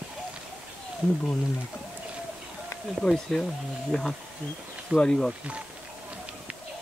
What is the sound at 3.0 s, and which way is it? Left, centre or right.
Speech, centre.